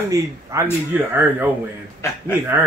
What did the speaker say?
I need you to earn your win. You need to earn.